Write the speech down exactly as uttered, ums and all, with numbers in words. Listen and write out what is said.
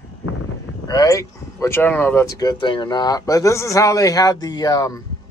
Right? Which I don't know if that's a good thing or not. But this is how they had the um,